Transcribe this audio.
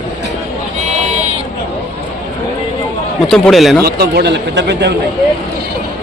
మొత్తం పొడేలేనా? మొత్తం పోడేలు, పెద్ద పెద్ద ఉన్నాయి.